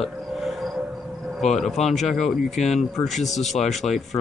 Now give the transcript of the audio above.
But upon checkout, you can purchase this flashlight